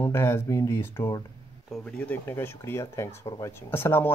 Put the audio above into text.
Has been restored. तो video देखने का शुक्रिया। Thanks for watching. अस्सलाम।